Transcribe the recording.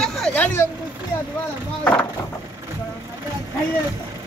Yaani nimemgusia tu wala mbali. Kaileta.